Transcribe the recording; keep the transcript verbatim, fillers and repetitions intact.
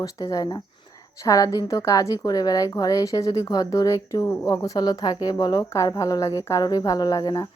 বসতে চায় না। সারাদিন তো কাজই করে বেড়ায়, ঘরে এসে যদি ঘর দৌড়ে একটু অগোছালো থাকে বলো কার ভালো লাগে? কারোরই ভালো লাগে না।